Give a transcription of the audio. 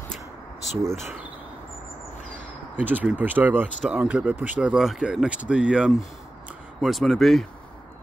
Sorted. It's just been pushed over, just to unclip it, pushed over, get it next to the where it's meant to be.